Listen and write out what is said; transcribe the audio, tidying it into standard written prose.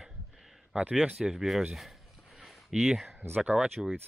Отверстие в березе и заколачивается.